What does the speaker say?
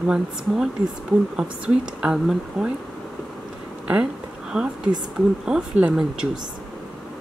1 small teaspoon of sweet almond oil and half teaspoon of lemon juice.